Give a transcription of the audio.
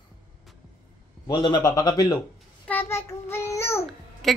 बोल दो मैं पापा का पिल्लू। पापा का पिल्लू।